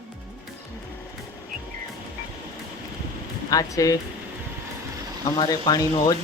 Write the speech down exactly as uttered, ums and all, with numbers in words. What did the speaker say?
આ છે અમારે પાણીનો હોજ.